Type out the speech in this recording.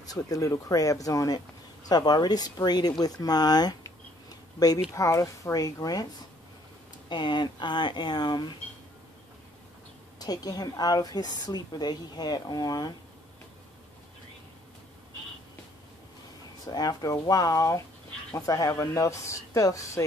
With the little crabs on it. So I've already sprayed it with my baby powder fragrance, and I am taking him out of his sleeper that he had on. So after a while, once I have enough stuff